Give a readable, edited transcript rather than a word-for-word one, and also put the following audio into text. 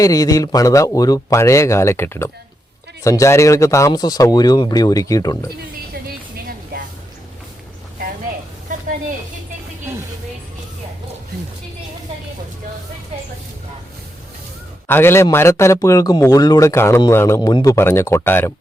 രീതിയിൽ പണിത ഒരു പഴയകാല കെട്ടിടം. സഞ്ചാരികൾക്ക് താമസ സൗകര്യവും ഇവിടെ ഒരുക്കിയിട്ടുണ്ട്. 시뮬레이션을 진행합니다. 다음에 합판의 실제 크기의 그림을 스케치하고 실제 현장에 먼저 설치할 것입니다. അകലെ മരത്തലപ്പുകൾക്ക് മുകളിലൂടെ കാണുന്നതാണ് മുൻപ് പറഞ്ഞ കൊട്ടാരം.